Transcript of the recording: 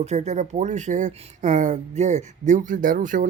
છે. ત્યારે પોલીસે જે દીવથી દારૂ સેવન.